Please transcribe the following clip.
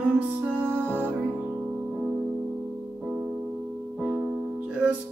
I'm sorry. Just.